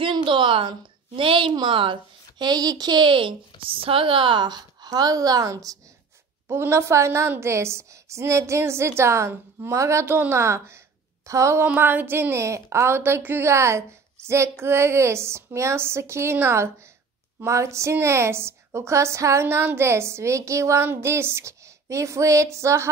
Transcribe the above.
Gündoğan, Neymar, Harry Kane, Salah, Haaland, Bruno Fernandes, Zinedine Zidane, Maradona, Paolo Maldini, Arda Güler, Zach Grealish, Milan Skriniar, Martinez, Lucas Hernandez, Virgil van Dijk, Wilfried Zaha.